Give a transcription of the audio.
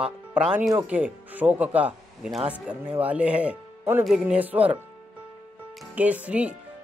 प्राणियों के शोक का विनाश करने वाले हैं। उन विघ्नेश्वर के श्री